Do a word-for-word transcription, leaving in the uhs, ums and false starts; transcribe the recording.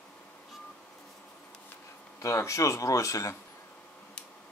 Так, все сбросили.